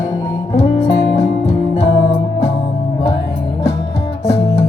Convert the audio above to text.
ฉันถนอมอ้อมไว้